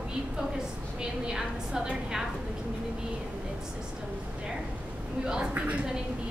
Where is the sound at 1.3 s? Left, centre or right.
Centre.